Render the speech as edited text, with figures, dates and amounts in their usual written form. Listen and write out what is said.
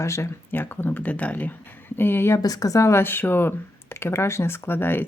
Як воно буде далі. Я би сказала, що таке враження складається.